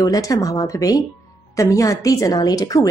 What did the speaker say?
လက်ထပ်မှာပါဖေဖေ။သမီးကသိချင်တာလေးတစ်ခု။